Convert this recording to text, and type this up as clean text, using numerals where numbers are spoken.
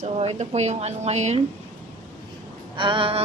So, ito po yung ano ngayon.